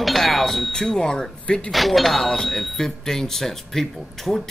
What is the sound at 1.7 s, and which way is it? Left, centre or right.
Speech, centre.